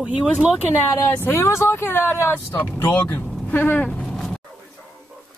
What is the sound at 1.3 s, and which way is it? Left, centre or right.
Speech, left.